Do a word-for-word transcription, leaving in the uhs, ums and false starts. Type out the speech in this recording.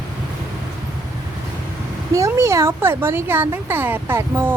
เหมียวเหมียวเปิดบริการตั้งแต่ แปด โมง